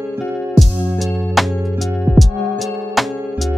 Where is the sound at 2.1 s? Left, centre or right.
Right.